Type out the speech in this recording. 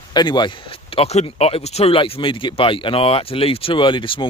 Anyway, I couldn't, it was too late for me to get bait, and I had to leave too early this morning.